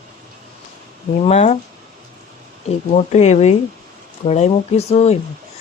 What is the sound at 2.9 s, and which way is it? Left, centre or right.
A woman's voice, left.